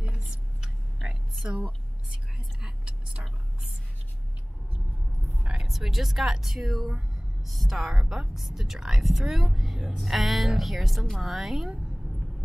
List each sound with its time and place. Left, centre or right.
0.1 s a sound: centre
1.4 s a woman's voice: right
2.6 s whispering: centre
5.5 s a woman's voice: centre